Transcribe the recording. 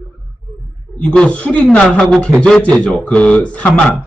이거 수릿날하고 계절제죠. 그 사만.